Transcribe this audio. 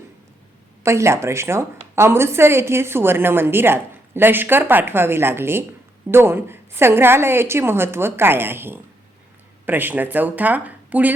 पहिला प्रश्न, अमृतसर येथील सुवर्ण मंदिरात लष्कर पाठवावे लागले. दोन, संग्रहालयाचे महत्त्व काय आहे? प्रश्न चौथा, पुढील.